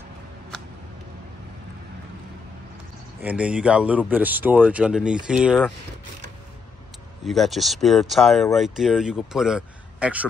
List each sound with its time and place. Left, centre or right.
3.2 s speech: centre
7.2 s speech: centre